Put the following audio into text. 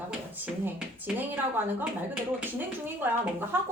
해요. 진행. 진행이라고 하는 건 말 그대로 진행 중인 거야. 뭔가 하고.